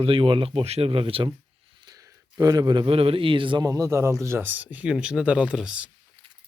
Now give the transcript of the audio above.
Burada yuvarlak boş yer bırakacağım. Böyle böyle böyle böyle iyice zamanla daraltacağız. 2 gün içinde daraltırız.